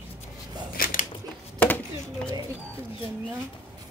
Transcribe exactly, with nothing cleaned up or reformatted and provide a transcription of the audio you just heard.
একটুর জন্য।